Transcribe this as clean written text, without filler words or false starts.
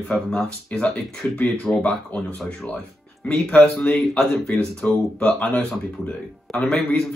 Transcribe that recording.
Further maths is that it could be a drawback on your social life. Me personally, I didn't feel this at all, but I know some people do. And the main reason for